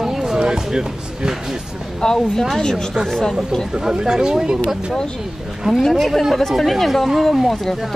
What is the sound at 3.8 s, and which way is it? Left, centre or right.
Speech, centre.